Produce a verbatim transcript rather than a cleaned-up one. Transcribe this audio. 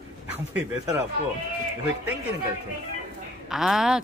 나무에 매달아갖고 여기서 이렇게 당기는 거야, 이렇게. 아.